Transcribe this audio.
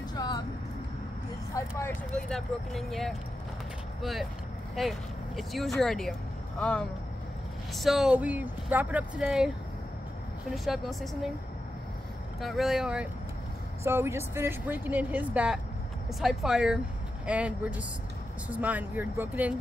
Job. His Hypefire isn't really that broken in yet, but hey, it's user idea. So we wrap it up today. Finish up. You wanna say something? Not really. All right. So we just finished breaking in his bat, his Hypefire, and we're just, this was mine. We already broke it in.